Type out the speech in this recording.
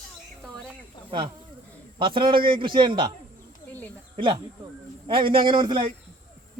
ആ, ഫസ്നയുടെ കൃഷി ചെയ്യണ്ട? ഇല്ല. പിന്നെ അങ്ങനെ മനസ്സിലായി.